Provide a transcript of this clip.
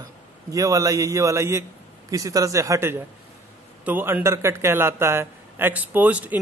ये वाला, ये वाला, ये किसी तरह से हट जाए तो वो अंडरकट कहलाता है। एक्सपोज्ड।